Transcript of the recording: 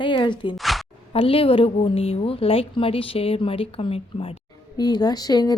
ಹೇಳ್ತೀನಿ. ಅಲ್ಲಿವರೆಗೂ ನೀವು ಲೈಕ್ ಮಾಡಿ, ಶೇರ್ ಮಾಡಿ, ಕಮೆಂಟ್ ಮಾಡಿ. ಈಗ ಶೇಂಗಾ.